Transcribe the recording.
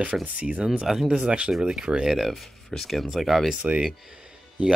Different seasons. I think this is actually really creative for skins. Like, obviously, you